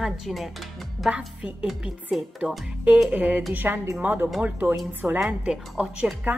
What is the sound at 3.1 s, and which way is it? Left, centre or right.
Speech, right.